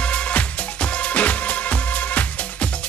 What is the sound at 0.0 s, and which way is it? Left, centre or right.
Music, left.